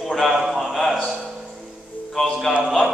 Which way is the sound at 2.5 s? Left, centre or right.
Centre.